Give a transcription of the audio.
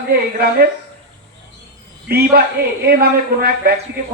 যে এই গ্রামের বি বা এ নামে কোনো এক ব্যক্তিকে।